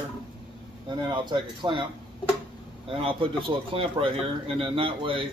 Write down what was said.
And then I'll take a clamp and I'll put this little clamp right here, and then that way